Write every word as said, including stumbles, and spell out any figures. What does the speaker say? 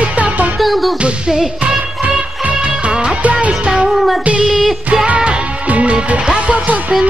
Está faltando você. A água está uma delícia. E medo d'água você.